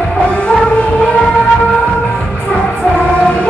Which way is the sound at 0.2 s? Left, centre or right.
Left.